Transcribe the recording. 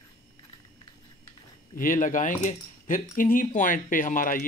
ये लगाएंगे, फिर इन्हीं पॉइंट पे हमारा।